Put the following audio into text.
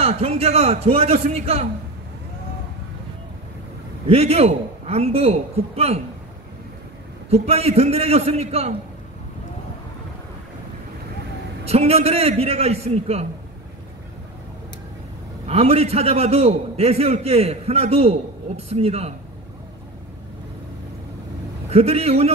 경제가 좋아졌습니까? 외교, 안보, 국방이 든든해졌습니까? 청년들의 미래가 있습니까? 아무리 찾아봐도 내세울 게 하나도 없습니다. 그들이 5년